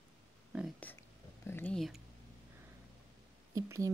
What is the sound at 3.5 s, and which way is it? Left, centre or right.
Speech, centre.